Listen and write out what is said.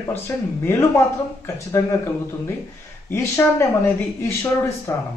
100% మేలు మాత్రం ఖచ్చితంగా కలుగుతుంది. ఈశాన్యం అనేది ఈశ్వరుడి స్థానం.